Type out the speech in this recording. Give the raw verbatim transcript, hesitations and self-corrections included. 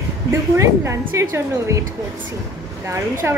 দুপুরের লাঞ্চের জন্য ওয়েট করছি। দারুণ সব।